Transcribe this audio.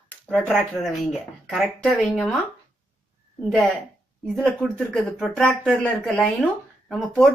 ப்ரொட்ராக்டரை வைங்க, கரெக்டாக வைங்கம்மா. இந்த இதில் கொடுத்துருக்கிறது ப்ரொட்ராக்டரில் இருக்க லைனும் நம்ம போட்டு.